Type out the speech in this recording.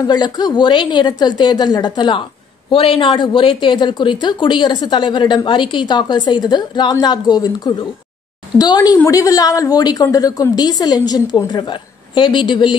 ஒரே நேரத்தில் தேர்தல் நடத்தலாம். ஒரே நாடு ஒரே தேர்தல் குறித்து குடியரசுத் தலைவரிடம் அறிக்கை தாக்கல் செய்தது ராம்நாத் கோவிந்த் குழு. தோனி முடிவில்லாமல் ஓடிக்கொண்டிருக்கும் டீசல் என்ஜின் போன்றவர். AB.